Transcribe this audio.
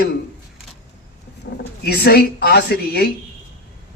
இசை ஆசிரியை.